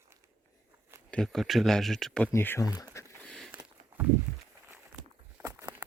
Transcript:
Tylko czy leży, czy podniesiony.